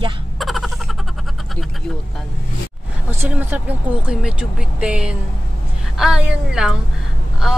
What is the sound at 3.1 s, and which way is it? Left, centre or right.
Speech, centre.